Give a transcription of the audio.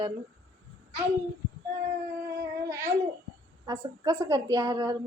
असं कसं करते हर हर?